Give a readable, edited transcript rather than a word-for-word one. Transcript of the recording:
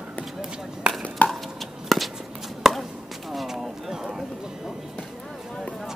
Oh.